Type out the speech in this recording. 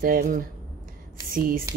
Stem sees.